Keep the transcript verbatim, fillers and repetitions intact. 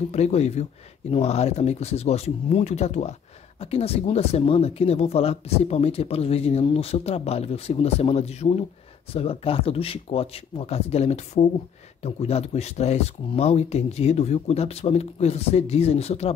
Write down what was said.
Emprego aí, viu? E numa área também que vocês gostem muito de atuar. Aqui na segunda semana, aqui, né, vamos falar principalmente aí para os virginianos no seu trabalho, viu? Segunda semana de junho, saiu a carta do chicote, uma carta de elemento fogo. Então, cuidado com o estresse, com mal entendido, viu? Cuidado principalmente com o que você diz aí no seu trabalho.